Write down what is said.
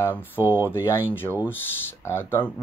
For the Angels. I don't